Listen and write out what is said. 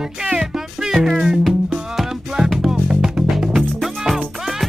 I can't, my feet hurt. Them platforms. Come on, party.